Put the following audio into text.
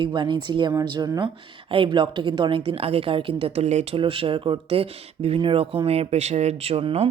বানিয়েছিলি আমার জন্য। আর এই ব্লগটা কিন্তু অনেকদিন আগেকার, কিন্তু এত লেট হলো শেয়ার করতে বিভিন্ন রকমের প্রেশারের জন্য।